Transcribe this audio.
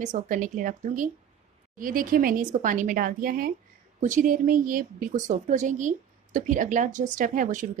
सोक करने के लिए रख दूँगी। ये देखिए मैंने इसको पानी में डाल दिया है। कुछ ही देर में ये बिल्कुल सॉफ्ट हो जाएंगी। तो फिर अगला जो स्टेप है वो शुरू।